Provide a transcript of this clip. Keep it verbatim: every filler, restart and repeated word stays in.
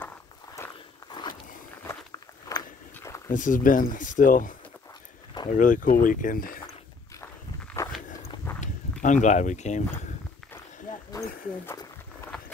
This has been still a really cool weekend. I'm glad we came. Yeah, it was good.